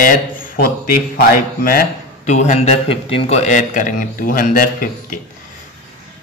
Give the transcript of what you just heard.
845 में 215 को ऐड करेंगे, 215।